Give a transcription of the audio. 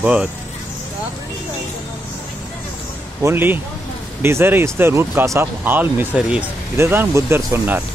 Birth. Only desire is the root cause of all miseries. இதுதான் புத்தர் சொன்னார்.